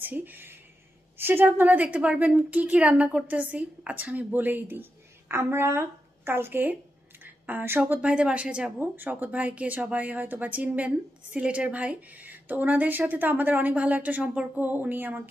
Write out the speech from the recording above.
সেটা আপনারা দেখতে পারবেন কি কি রান্না করতেছি। আচ্ছা আমি বলেই দিই, আমরা কালকে শওকত ভাইদের বাসায় যাব। শওকত ভাইকে সবাই হয়তো বা চিনবেন, সিলেটের ভাই। তো ওনাদের সাথে তো আমাদের অনেক ভালো একটা সম্পর্ক। উনি আমাকে